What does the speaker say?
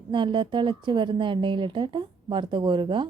നല്ല തിളച്ച് വരുന്ന എണ്ണയിലിട്ടിട്ട് വറുത്ത് കോരുക.